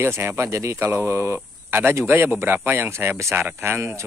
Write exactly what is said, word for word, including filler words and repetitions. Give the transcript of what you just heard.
Saya, Pak, jadi kalau ada juga ya beberapa yang saya besarkan.